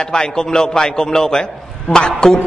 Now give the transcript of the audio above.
ថ្វាយអង្គមលោក ថ្វាយអង្គមលោកហ៎ បាសគូត។